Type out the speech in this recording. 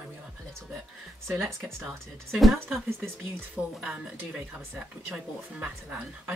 My room up a little bit. So let's get started. So first up is this beautiful duvet cover set which I bought from Matalan. I